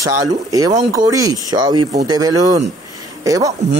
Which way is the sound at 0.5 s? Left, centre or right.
Centre.